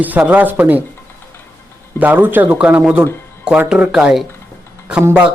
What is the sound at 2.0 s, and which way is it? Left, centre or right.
Speech, right.